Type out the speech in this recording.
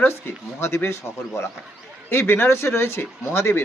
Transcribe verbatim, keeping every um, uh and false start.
বেনারসকে মহাদেবের শহর বলা হয়। এই বেনারসে রয়েছে মহাদেবের।